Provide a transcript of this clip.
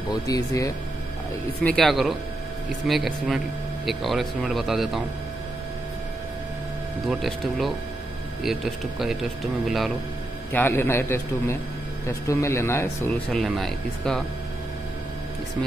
बहुत ही ईजी है। इसमें क्या करो, इसमें एक और एक्सपेरिमेंट बता देता हूँ। दो टेस्ट ट्यूब लो, ये टेस्ट ट्यूब का ये टेस्ट ट्यूब में मिला लो। क्या लेना है टेस्ट ट्यूब में? टेस्ट ट्यूब में लेना है सॉल्यूशन लेना है किसका, इसमें।